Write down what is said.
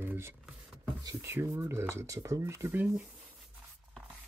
Is secured as it's supposed to be.